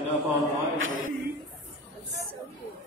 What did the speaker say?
Up online.